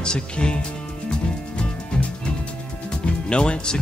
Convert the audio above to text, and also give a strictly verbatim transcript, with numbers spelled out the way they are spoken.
Answer key. No answer.